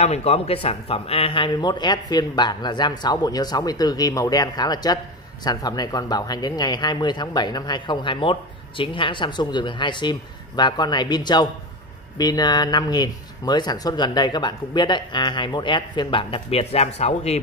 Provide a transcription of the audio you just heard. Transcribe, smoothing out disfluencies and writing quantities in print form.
Mình có một cái sản phẩm A21s phiên bản là RAM 6 bộ nhớ 64 GB màu đen khá là chất. Sản phẩm này còn bảo hành đến ngày 20 tháng 7 năm 2021, chính hãng Samsung, dùng được hai sim. Và con này pin trâu, pin 5000 mới sản xuất gần đây các bạn cũng biết đấy. A21s phiên bản đặc biệt RAM 6 GB.